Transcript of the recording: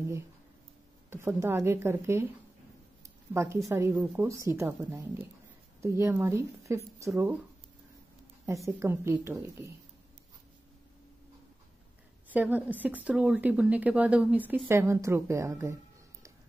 तो फंदा आगे करके बाकी सारी रो को सीधा बनाएंगे। तो ये हमारी फिफ्थ रो ऐसे कंप्लीट होएगी। सिक्स्थ रो उल्टी बुनने के बाद अब हम इसकी सेवन्थ रो पे आ गए।